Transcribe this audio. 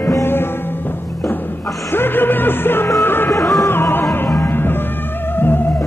I think you better send my happy home.